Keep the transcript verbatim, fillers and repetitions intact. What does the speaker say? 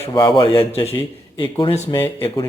वावळ यांच्याशी एकोणीस मे एकोणीसशे.